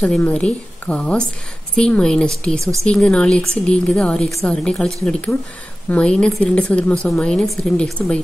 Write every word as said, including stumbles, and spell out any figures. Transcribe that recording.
அதே மாதிரி cos C minus D. So சிங்கிறது நாலு எக்ஸ், டிங்கிறது ஆறு எக்ஸ், ஆறு ரெண்டு கழிச்சு கிடைக்கும் மைனஸ் இரண்டு சதுரமா. ஸோ மைனஸ் இரண்டு எக்ஸ் பை.